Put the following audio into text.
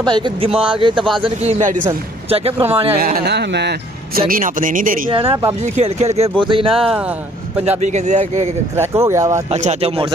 भाई के दिमाग तवाज़न की मेडिसिन चेकअप करवाने आए हैं। ना मैं संगी नप देनी तेरी। है ना, पबजी खेल खेल के बहुत ही ना पंजाबी कहते हैं कि क्रैक हो गया वा। अच्छा, मोटर।